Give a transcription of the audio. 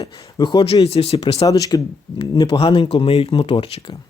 Виходжує, ці всі присадочки непоганенько миють моторчика.